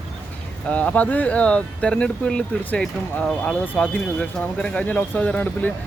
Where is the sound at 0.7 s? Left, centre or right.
Left.